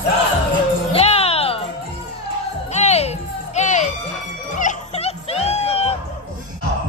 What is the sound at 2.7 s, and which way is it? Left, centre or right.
Music, left.